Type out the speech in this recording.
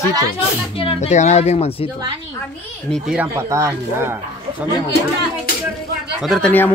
Este ganado es bien mansito. Ni tiran patadas ni nada. Son bien mansitos. Nosotros teníamos